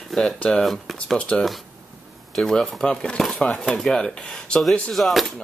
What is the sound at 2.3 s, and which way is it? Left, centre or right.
Speech, centre.